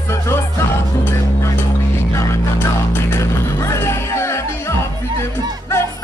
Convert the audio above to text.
So just talk to them. Right now me ignorant and talk to them. Illegal and the off with them. Next.